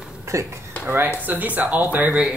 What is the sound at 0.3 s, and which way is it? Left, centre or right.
Speech, right.